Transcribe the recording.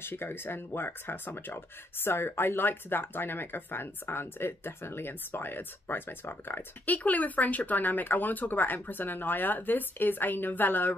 She goes and works her summer job. So I liked that dynamic of Fence, and it definitely inspired Bridesmaid Survival Guide. Equally with friendship dynamic, I want to talk about Empress and Anaiya. This is a novella